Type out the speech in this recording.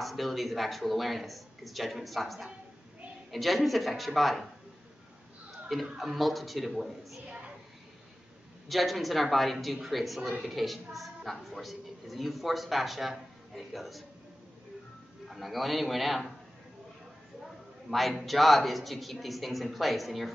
Possibilities of actual awareness, because judgment stops that. And judgments affects your body in a multitude of ways. Judgments in our body do create solidifications, not forcing it, because you force fascia and it goes. I'm not going anywhere now. My job is to keep these things in place, and you're